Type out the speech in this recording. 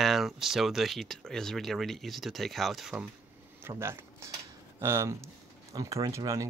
And so the heat is really, really easy to take out from that. I'm currently running